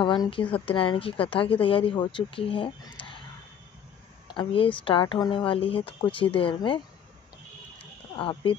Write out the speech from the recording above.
हवन की, सत्यनारायण की कथा की तैयारी हो चुकी है। अब ये स्टार्ट होने वाली है तो कुछ ही देर में। तो आप भी।